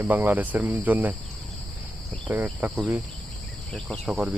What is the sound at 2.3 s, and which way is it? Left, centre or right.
Speech, right.